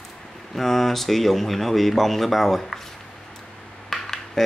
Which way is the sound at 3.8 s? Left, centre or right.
Centre.